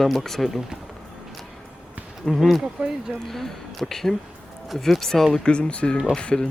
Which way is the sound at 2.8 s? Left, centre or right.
Right.